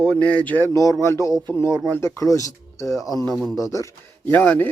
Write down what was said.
ONC normalde open, normalde closed anlamındadır. Yani.